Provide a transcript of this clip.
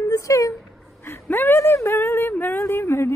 The stream. Merrily, merrily, merrily, merrily.